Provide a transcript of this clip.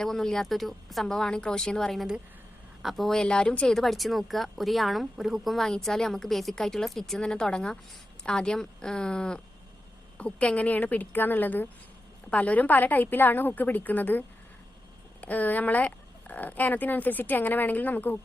ചിലവൊന്നുമില്ലാത്തൊരു സംഭവമാണ് ക്രോഷ്യ എന്ന് പറയുന്നത്. അപ്പോൾ എല്ലാവരും ചെയ്ത് പഠിച്ച് നോക്കുക. ഒരു യാണും ഒരു ഹുക്കും വാങ്ങിച്ചാൽ നമുക്ക് ബേസിക് ആയിട്ടുള്ള സ്റ്റിച്ച് തന്നെ തുടങ്ങാം. ആദ്യം ഹുക്ക് എങ്ങനെയാണ് പിടിക്കുക എന്നുള്ളത് പലരും പല ടൈപ്പിലാണ് ഹുക്ക് പിടിക്കുന്നത്. നമ്മളെ ഏനത്തിനനുസരിച്ചിട്ട് എങ്ങനെ വേണമെങ്കിലും നമുക്ക് ഹുക്ക്.